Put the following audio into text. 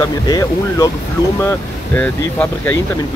E un log flume di fabbrica Intamin.